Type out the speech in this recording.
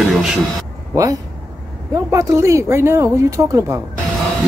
Video shoot. What? Y'all about to leave right now. What are you talking about?